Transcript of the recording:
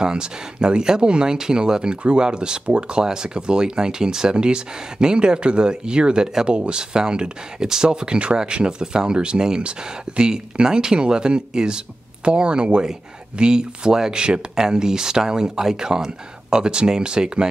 Now, the Ebel 1911 grew out of the Sport Classic of the late 1970s, named after the year that Ebel was founded, itself a contraction of the founders' names. The 1911 is far and away the flagship and the styling icon of its namesake.